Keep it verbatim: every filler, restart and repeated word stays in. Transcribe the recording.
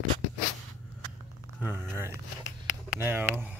Alright, now.